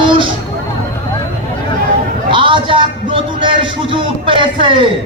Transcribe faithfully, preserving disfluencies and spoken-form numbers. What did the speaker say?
আজ এক নতুনের সুযোগ পেয়েছে।